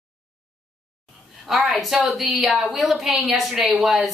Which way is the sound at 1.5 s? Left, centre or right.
Centre.